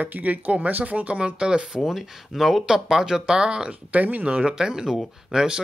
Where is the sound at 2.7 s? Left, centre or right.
Centre.